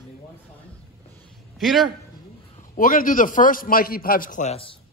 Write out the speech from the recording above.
Peter, we're going to do the first Mikey Pipes class.